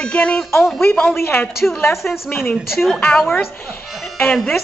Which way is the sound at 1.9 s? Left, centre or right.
Centre.